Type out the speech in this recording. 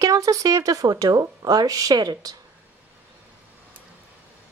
You can also save the photo or share it.